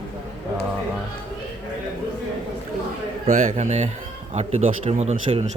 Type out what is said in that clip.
প্রায় এখানে 8টি 10টির মতন সেলুন।